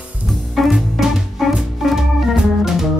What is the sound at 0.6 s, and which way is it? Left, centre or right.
Music, centre.